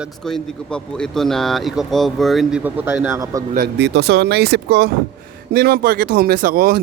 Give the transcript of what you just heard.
Vlogs ko, hindi ko pa po ito na i-cover, hindi pa po tayo nakakapag-vlog dito. So naisip ko, hindi naman porket homeless ako,